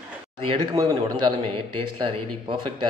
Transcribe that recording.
அது எடுக்கும்போது கொஞ்சம் உடஞ்சாலுமே டேஸ்ட்லாம் ரியலி பர்ஃபெக்டாக.